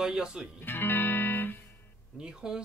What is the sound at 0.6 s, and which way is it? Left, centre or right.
Music, left.